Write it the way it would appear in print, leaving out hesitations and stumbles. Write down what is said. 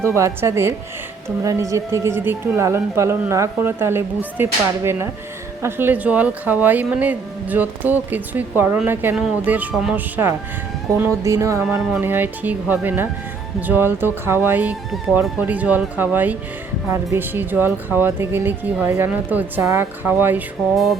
তো বাচ্চাদের তোমরা নিজের থেকে যদি একটু লালন পালন না করো তাহলে বুঝতে পারবে না। আসলে জল খাওয়াই মানে যত কিছুই করো না কেন ওদের সমস্যা কোনো দিনও আমার মনে হয় ঠিক হবে না। জল তো খাওয়াই, একটু পরপরই জল খাওয়াই। আর বেশি জল খাওয়াতে গেলে কি হয় জানো তো, যা খাওয়াই সব।